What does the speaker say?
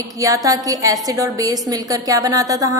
किया था कि एसिड और बेस मिलकर क्या बनाता था?